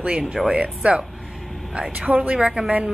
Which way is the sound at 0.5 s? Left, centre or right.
Right.